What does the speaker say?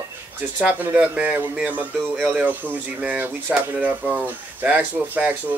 Just chopping it up, man, with me and my dude LL Coogee, man. We chopping it up on the actual factual.